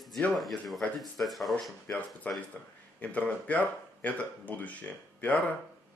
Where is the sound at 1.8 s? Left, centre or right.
Centre.